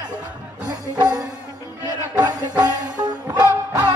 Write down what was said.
खटके, मेरा खटके।